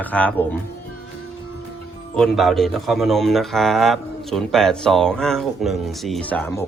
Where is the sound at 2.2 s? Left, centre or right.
Centre.